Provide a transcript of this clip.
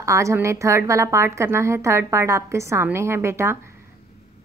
आज हमने थर्ड वाला पार्ट करना है। थर्ड पार्ट आपके सामने है बेटा।